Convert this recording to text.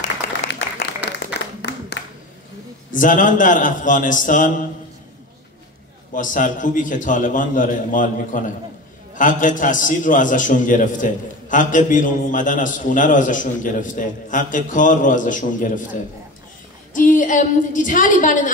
زنان در افغانستان با سرکوبی که طالبان داره اعمال می‌کنه، حق تحصیل رو ازشون گرفته، حق بیرون اومدن از خونه رو ازشون گرفته، حق کار رو ازشون گرفته. Die Taliban in